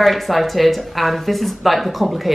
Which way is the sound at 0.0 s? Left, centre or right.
Centre.